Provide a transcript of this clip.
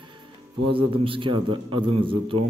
Bu hazırladığımız kağıda adınızı, doğum